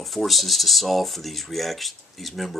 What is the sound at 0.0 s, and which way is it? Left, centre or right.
Speech, centre.